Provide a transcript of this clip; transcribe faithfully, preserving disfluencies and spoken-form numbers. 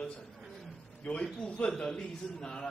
层，有一部分的力是拿来。